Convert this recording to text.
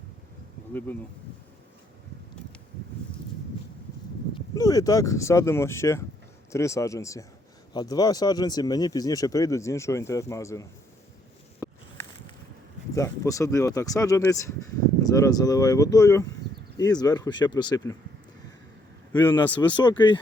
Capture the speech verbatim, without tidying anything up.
В глибину. Ну і так садимо ще три саджанці. А два саджанці мені пізніше прийдуть з іншого інтернет-магазину. Так, посадив отак саджанець. Зараз заливаю водою і зверху ще присиплю. Він у нас високий.